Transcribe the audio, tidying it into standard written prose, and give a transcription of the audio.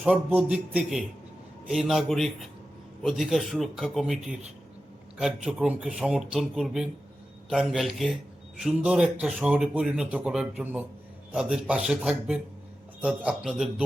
সর্বদিক থেকে এই নাগরিক অধিকার সুরক্ষা কমিটির কার্যক্রমকে সমর্থন করবেন, টাঙ্গাইলকে সুন্দর একটা শহরে পরিণত করার জন্য তাদের পাশে থাকবেন। অর্থাৎ আপনাদের।